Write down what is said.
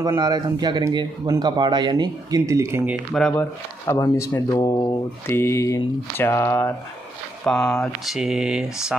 1 आ रहा है तो हम क्या करेंगे, 1 का पहाड़ा यानी गिनती लिखेंगे, बराबर। अब हम इसमें 2 3 4 5 6 7।